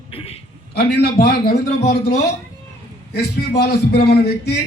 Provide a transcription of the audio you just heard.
కానీ నిన్న రవీంద్ర భారతిలో ఎస్పి బాలసుబ్రహ్మణ్యం వ్యక్తి.